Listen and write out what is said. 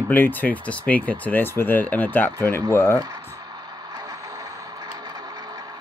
Bluetooth the speaker to this with an adapter and it worked.